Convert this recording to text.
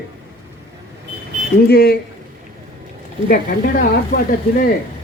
இங்கே இந்த கண்டன ஆர்ப்பாட்டத்திலே.